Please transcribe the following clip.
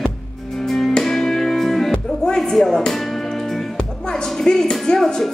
Другое дело. Вот, мальчики, берите девочек.